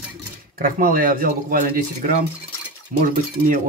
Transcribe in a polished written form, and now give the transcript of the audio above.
Крахмал я взял буквально 10 грамм. Может быть, мне он